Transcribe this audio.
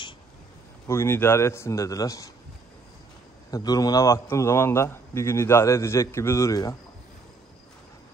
Bugün idare etsin dediler. Durumuna baktığım zaman da bir gün idare edecek gibi duruyor.